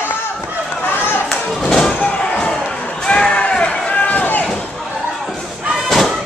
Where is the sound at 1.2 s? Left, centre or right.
Centre.